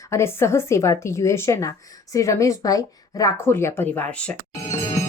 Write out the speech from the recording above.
અને સહસેવાર્થી યુએસએના શ્રી રમેશભાઈ રાખોલિયા પરિવાર છે.